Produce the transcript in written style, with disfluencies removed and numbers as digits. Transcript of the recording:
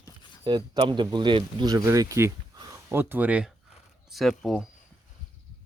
Там, де були дуже великі отвори, це по.